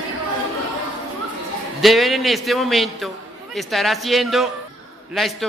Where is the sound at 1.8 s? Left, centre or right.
Centre.